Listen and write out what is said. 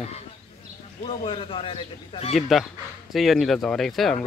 गिद्ध चाहिँ यहाँनिर झरेको छ हाम्रो।